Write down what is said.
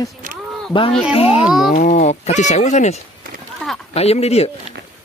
Bang Emok. Ka Cisewu sanes? Ah, ieu di dieu.